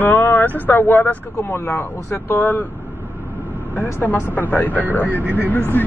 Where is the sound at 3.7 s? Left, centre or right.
Left.